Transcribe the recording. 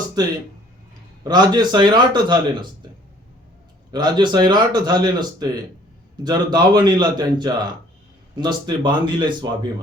नसते, राजे सैराट झाले नसते, राजे सैराट झाले नसते, जर दावणीला त्यांच्या नसते बांधिले स्वाभिमान.